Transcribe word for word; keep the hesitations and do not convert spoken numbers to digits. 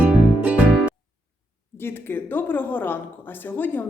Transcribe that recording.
Дітки, доброго ранку! А сьогодні у